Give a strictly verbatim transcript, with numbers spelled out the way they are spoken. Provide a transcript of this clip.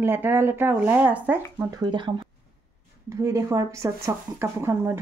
লেতেৰা লেতেৰা ওলাই আছে, মই ধুই দেখাম। ধুই দেখুওৱাৰ পিছত চাওক, কাপোৰখন মই।